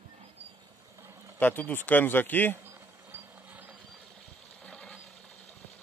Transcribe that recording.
Tá tudo os canos aqui.